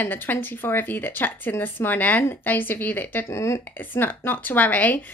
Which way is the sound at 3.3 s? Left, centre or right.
Left.